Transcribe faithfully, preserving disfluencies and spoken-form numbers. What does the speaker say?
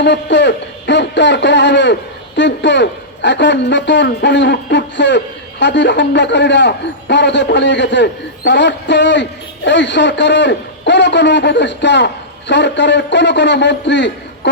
মুহূর্তে গ্রেফতার করা হবে। কিন্তু এখন নতুন বলি উঠছে, হাদির হামলাকারীরা ভারতে পালিয়ে গেছে। তার অর্থ এই সরকারের কোন কোন উপদেষ্টা, সরকারের কোন কোন মন্ত্রী।